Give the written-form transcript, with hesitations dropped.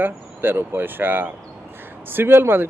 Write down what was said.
13 পয়সা। সিবিএল মানি।